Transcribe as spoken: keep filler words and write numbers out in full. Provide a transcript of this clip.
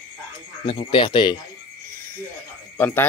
នៅក្នុងផ្ទះទេប៉ុន្តែ។